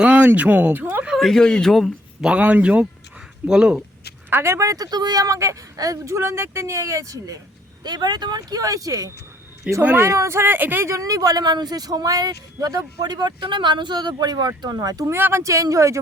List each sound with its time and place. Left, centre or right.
0.0 s a sound: centre
0.3 s speech: centre
1.1 s speech: centre
2.4 s speech: centre
4.3 s speech: right
7.9 s speech: right
9.7 s speech: centre
10.1 s speech: right
10.8 s speech: right
15.1 s speech: right